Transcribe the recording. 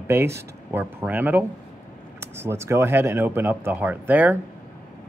Based or pyramidal. So let's go ahead and open up the heart there.